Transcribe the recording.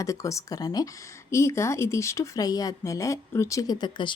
ಅದಕ್ಕೋಸ್ಕರನೇ. ಈಗ ಇದಿಷ್ಟು ಫ್ರೈ ಆದಮೇಲೆ ರುಚಿಗೆ ತಕ್ಕಷ್ಟು.